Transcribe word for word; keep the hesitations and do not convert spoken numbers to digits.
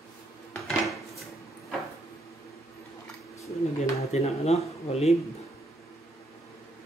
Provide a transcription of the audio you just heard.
So, lagyan natin ng ano, olive.